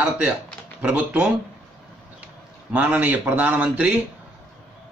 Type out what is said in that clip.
భారత ప్రభుత్వం మాననీయ ప్రధానమంత్రి.